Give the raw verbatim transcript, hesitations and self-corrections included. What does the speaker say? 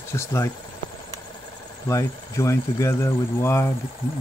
Just like plate joined together with wire.